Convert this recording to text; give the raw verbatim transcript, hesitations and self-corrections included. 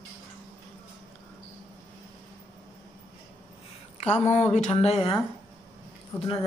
काम वाम अभी ठंडा ही है, हाँ? उतना।